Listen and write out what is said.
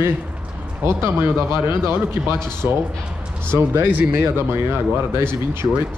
Olha o tamanho da varanda, olha o que bate sol. São 10:30 da manhã agora, 10:28.